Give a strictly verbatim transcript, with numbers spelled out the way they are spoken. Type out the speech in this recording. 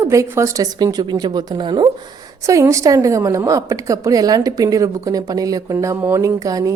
Breakfast రెసిపీని చూపించబోతున్నాను. So ఇన్స్టాంట్గా మనము అప్పటికప్పుడు ఎలాంటి పిండి రుబ్బుకునే పని లేకుండా మార్నింగ్ కానీ.